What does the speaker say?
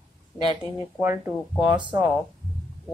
That is equal to cos of.